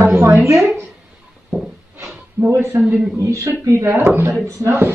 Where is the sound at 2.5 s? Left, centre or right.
Right.